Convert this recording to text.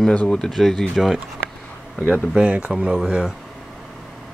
Messing with the Jay-Z joint. I got the band coming over here.